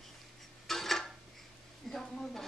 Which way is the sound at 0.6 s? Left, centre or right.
Centre.